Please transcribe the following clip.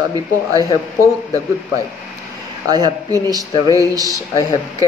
Sabi po, "I have fought the good fight. I have finished the race. I have kept